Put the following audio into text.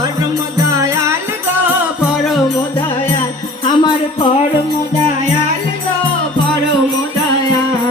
পরম দয়াল গো পরম দয়াল, আমার পরম দয়াল গো পরম দয়াল।